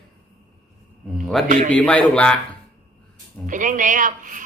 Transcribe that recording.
หวัดดีปีใหม่ลูกละ เป็นยังไงครับ